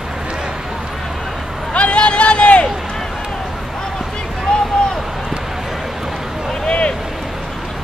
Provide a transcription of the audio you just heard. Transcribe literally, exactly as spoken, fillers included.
¡Dale, dale, dale! ¡Vamos, chicos, vamos! ¡Dale!